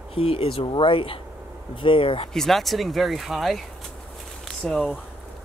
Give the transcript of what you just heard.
He is right there. He's not sitting very high, so.